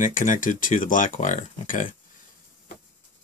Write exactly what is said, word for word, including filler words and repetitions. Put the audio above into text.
It connected to the black wire, okay?